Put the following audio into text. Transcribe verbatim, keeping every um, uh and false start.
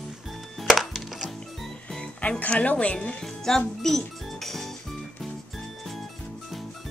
And color in the beak.